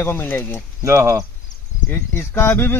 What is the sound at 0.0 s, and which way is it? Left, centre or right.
Speech, left.